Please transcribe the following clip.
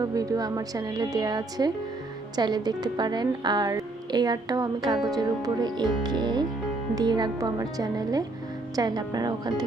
Video আমার চ্যানেলে দেওয়া আছে, চাইলে দেখতে পারেন। আর এই আর্টটাও আমি কাগজের উপরে এঁকে দিয়ে রাখবো আমার চ্যানেলে, চাইলে আপনারা ওখান থেকে।